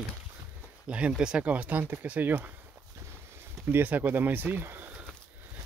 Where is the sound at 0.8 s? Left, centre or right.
Centre.